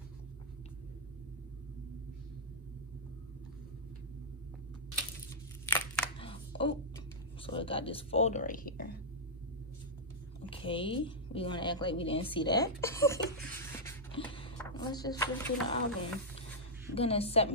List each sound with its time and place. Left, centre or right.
6.1 s a sound: centre
7.4 s speech: centre
10.5 s a woman's voice: centre